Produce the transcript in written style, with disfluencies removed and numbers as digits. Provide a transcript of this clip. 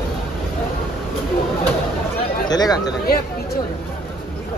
चलेगा चलेगा. पीछे.